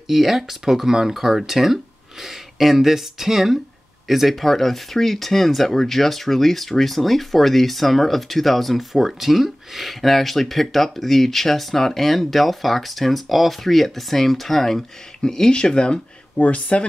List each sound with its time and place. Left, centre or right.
0.1 s speech: centre; by 16.0 s left
16.3 s speech: left